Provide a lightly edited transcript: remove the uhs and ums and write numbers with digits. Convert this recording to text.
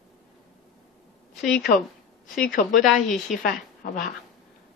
吃一口，吃一口布袋戏稀饭，好不好？